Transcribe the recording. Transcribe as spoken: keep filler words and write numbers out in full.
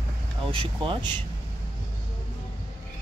Ao chicote.